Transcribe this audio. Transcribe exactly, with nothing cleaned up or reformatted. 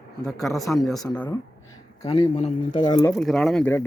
అంత కర్రసాము చేస్తున్నారు. కానీ మనం ఇంత లోపలికి రావడమే గ్రేట్.